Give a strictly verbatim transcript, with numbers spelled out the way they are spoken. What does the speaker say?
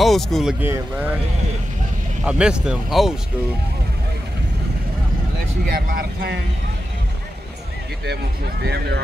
Old school again, man. I missed them old school. Unless you got a lot of time, get that one for damn near.